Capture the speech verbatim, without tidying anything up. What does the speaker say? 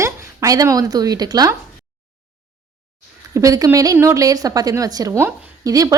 மைதா மாவு வந்து தூவி விட்டுக்கலாம். இப்போ இதுக்கு மேலே இன்னொரு லேயர் சப்பாத்தி வந்து வச்சுருவோம். இதே போல்.